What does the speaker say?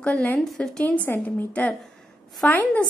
Length 15 cm. Find the